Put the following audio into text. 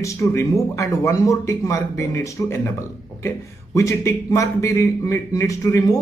To remove and one more tick mark we needs to enable. Okay, which tick mark we needs to remove?